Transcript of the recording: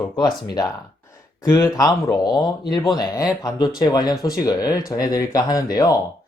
좋을 것 같습니다. 그 다음으로 일본의 반도체 관련 소식을 전해드릴까 하는데요.